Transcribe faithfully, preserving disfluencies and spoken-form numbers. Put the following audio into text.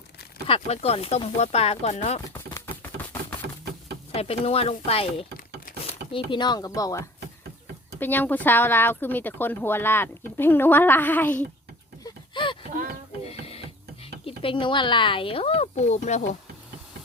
ผักไว้ก่อนต้มหัวปลาก่อนเนาะ ใส่เป็นนัวลงไป นี่พี่น้องก็บอกว่า เป็นยังผู้สาวลาวคือมีแต่คนหัวล้าน กินเป็นนัวลาย กินเป็นนัวลายโอ้ปูมเลยโห